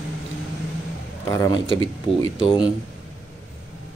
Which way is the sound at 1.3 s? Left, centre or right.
Centre.